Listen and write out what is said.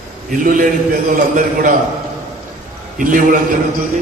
ఇల్లు లేని పేదోళ్ళందరికీ కూడా ఇల్లు ఇవ్వడం జరుగుతుంది.